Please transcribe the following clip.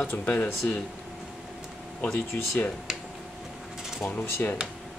要准备的是 OTG 线、网路线。